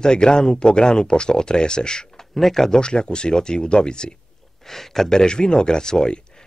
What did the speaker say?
Granu po granu pošto otreseš, neka došljaku siroti i udovici. Kad bereš vinograd svoj,